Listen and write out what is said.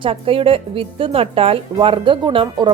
ചക്കയുടെ വിത്ത് നട്ടാൽ വർഗഗുണം.